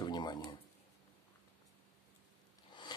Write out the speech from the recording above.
Внимание.